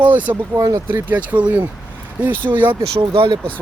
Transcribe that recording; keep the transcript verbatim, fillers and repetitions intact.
Буквально три-п'ять хвилин. І все, я пішов далі по своїм.